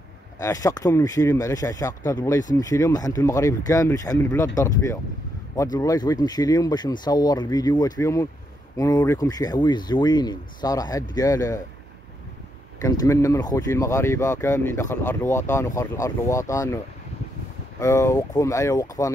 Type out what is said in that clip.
عشقتهم نمشي لهم. علاش عشقت هاد البلايص نمشي لهم؟ حيت المغرب كامل شحال من بلاد درت فيها، وهاد البلايص بغيت نمشي لهم باش نصور الفيديوهات فيهم ونوريكم شي حوايج زوينين الصراحة. تقال كنتمنى من خوتي المغاربة كاملين داخل الأرض الوطن وخارج الأرض الوطن، وقفوا معايا وقفه.